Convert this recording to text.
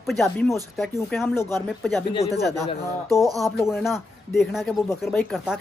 पंजाबी में हो सकता है, क्योंकि हम लोग घर में पंजाबी बोलते ज़्यादा। तो आप लोगों ने ना देखना कि अबू बकर भाई करता।